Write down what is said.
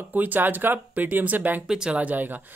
कोई चार्ज का पेटीएम से बैंक पे चला जाएगा।